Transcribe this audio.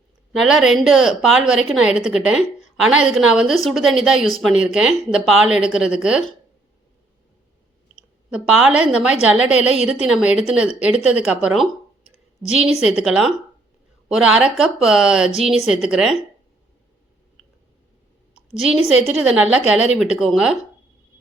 நல்லா 2 பால் வரைக்கும் நான் எடுத்துக்கிட்டேன். ஆனால் இதுக்கு நான் வந்து சுடு தண்ணி தான் யூஸ் பண்ணியிருக்கேன் இந்த பால் எடுக்கிறதுக்கு. இந்த பாலை இந்த மாதிரி ஜல்லடையில் இருத்தி நம்ம எடுத்ததுக்கப்புறம் ஜீனி சேர்த்துக்கலாம். ஒரு அரை கப் ஜீனி சேர்த்துக்கிறேன். ஜீனி சேர்த்துட்டு இதை நல்லா கிளறி விட்டுக்கோங்க.